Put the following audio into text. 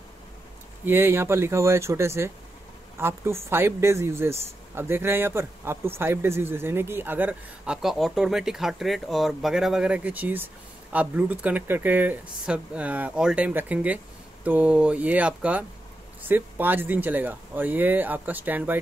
ये यहाँ पर लिखा हुआ है छोटे से up to 5 days uses. आप देख रहे हैं यहाँ पर up to 5 days uses, यानी कि अगर आपका automatic heart rate और वगैरह वगैरह की चीज़ आप ब्लूटूथ कनेक्ट करके सब ऑल टाइम रखेंगे तो ये आपका सिर्फ 5 दिन चलेगा। और ये आपका स्टैंड बाय।